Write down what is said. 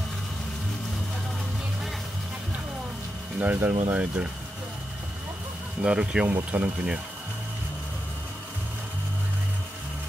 날 닮은 아이들. 나를 기억 못하는 그녀.